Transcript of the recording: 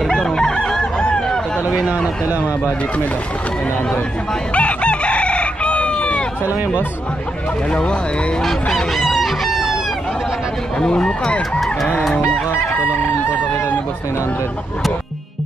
Ito, no? Ito talaga yung hinahanap nila, mga budget meal, oh. 900. Isa lang yun, boss? Dalawa eh. Nanuno ka eh. Ah, nanuno ka. Ito lang yung papakita ni boss, 900.